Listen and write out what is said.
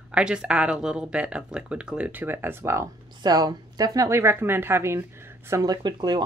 I just add a little bit of liquid glue to it as well. So definitely recommend having some liquid glue.